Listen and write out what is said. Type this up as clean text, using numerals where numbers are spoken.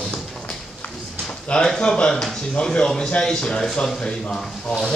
来，课本，请同学，我们现在一起来算，可以吗？好，我。